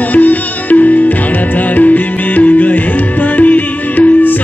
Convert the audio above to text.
टाढा टाढा तिमी गए पनि।